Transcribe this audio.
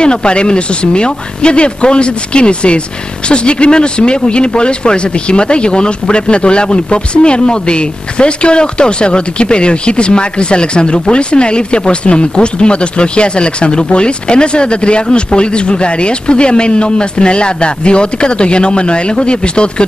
Ενώ παρέμεινε στο σημείο για διευκόλυνση της κίνησης. Στο συγκεκριμένο σημείο έχουν γίνει πολλές φορές ατυχήματα, γεγονός που πρέπει να το λάβουν υπόψη οι αρμόδιοι. Χθες και ώρα 8 σε αγροτική περιοχή της Μάκρης Αλεξανδρούπολης συνελήφθη από αστυνομικούς του τμήματος Τροχαίας Αλεξανδρούπολης ένας 43χρονος πολίτης Βουλγαρίας που διαμένει νόμιμα στην Ελλάδα, διότι κατά το γενόμενο έλεγχο διαπιστώθηκε